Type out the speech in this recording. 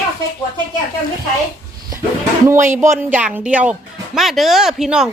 ใส่ขวดใส่แก้วเจ้าไม่ใส่ หน่วยบนอย่างเดียว มาเด้อพี่น้อง